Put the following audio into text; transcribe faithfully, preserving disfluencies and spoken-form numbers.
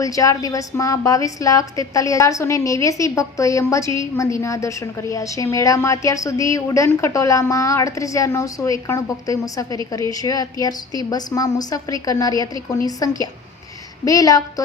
કુલ ચાર દિવસમાં બાવીસ લાખ તેતાલીસ હજાર ને નેવ્યાસી ભક્તોએ અંબાજી મંદિરના દર્શન કર્યા છે. મેળામાં અત્યાર સુધી ઉડન ખટોલામાં આડત્રીસ હજાર નવસો એકાણું ભક્તોએ મુસાફરી કરી છે. અત્યાર સુધી બસમાં મુસાફરી કરનાર યાત્રિકોની સંખ્યા બે લાખ.